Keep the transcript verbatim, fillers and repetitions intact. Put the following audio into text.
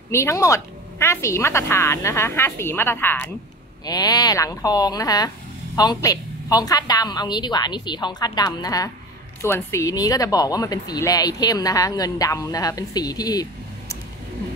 มีทั้งหมดห้าสีมาตรฐานนะคะห้าสีมาตรฐานแหมหลังทองนะคะ ทองเกล็ดทองคาดดำเอางี้ดีกว่าอันนี้สีทองคาดดำนะคะ ส่วนสีนี้ก็จะบอกว่ามันเป็นสี rare item นะคะ เงินดำนะคะ เป็นสีที่